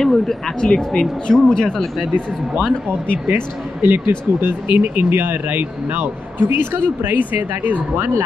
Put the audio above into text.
I'm going to actually explain क्यों मुझे ऐसा लगता है this is one of the best electric scooters in India right now, क्योंकि इसका जो प्राइस है that is 1.